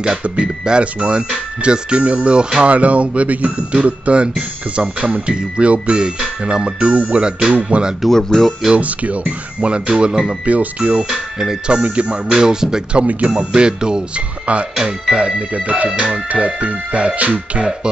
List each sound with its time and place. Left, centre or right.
0.2 s speech: right
6.9 s speech: right
8.1 s speech: centre
8.7 s speech: right
10.4 s speech: right
11.1 s speech: centre
11.6 s speech: right
12.3 s speech: centre
12.9 s speech: right
13.3 s speech: centre; by 17.6 s right